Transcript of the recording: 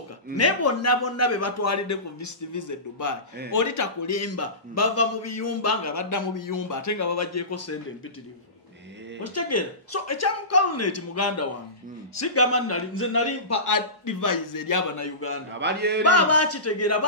Naye bonna bonna be batwalidde ku visit visa e Dubai, oli takulimba, bava mu biyumba nga badda mu biyumba, ate nga babagyeko sente empitirivu. Okitegeera? So ekyamukalnet, muganda wange, sigamba nali nze nali mpa advice eri Abanauganda. Abali eri. Baba bakitegeera.